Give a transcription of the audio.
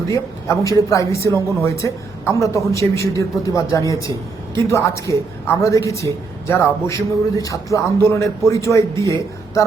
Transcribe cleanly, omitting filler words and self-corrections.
দিয়ে এবং সেটি প্রাইভেসি লঙ্ঘন হয়েছে। আমরা তখন সেই বিষয়টির প্রতিবাদ জানিয়েছি। কিন্তু আজকে আমরা দেখেছি যারা বৈষম্য বিরোধী ছাত্র আন্দোলনের পরিচয় দিয়ে তারা